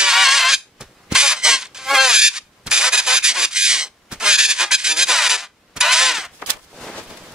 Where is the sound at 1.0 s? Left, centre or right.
Centre.